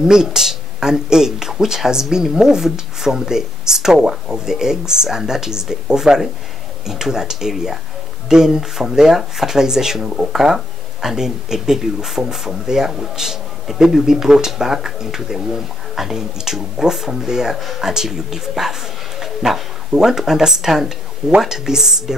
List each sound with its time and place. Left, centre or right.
0.0 s speech: centre
10.0 s speech: right
10.3 s speech: centre